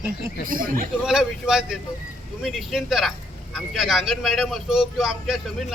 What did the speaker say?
पण मी तुम्हाला विश्वास देतो, तुम्ही निश्चिंत राहा. आमच्या गांगण मॅडम असो किंवा आमच्या समीर.